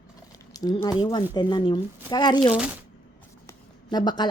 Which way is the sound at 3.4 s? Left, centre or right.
Centre.